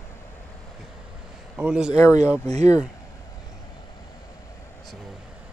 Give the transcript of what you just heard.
On this area up in here. So.